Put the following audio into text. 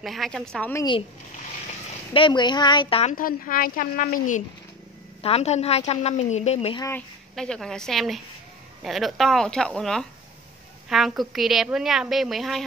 Này 260.000. B12 8 thân 250.000. 8 thân 250.000 B12. Đây cho cả nhà xem này. Để cái độ to của chậu của nó. Hàng cực kỳ đẹp luôn nha. B12.